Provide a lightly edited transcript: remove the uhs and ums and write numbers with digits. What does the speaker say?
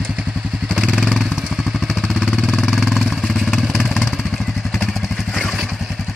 (no speech)